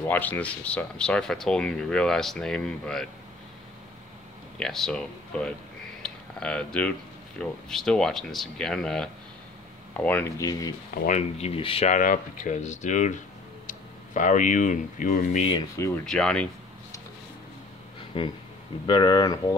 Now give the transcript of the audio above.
Watching this, I'm sorry if I told him your real last name, but yeah, so, but dude, if you're still watching this again, I wanted to give you a shout out because, dude, if I were you and if you were me and if we were Johnny, we better earn a whole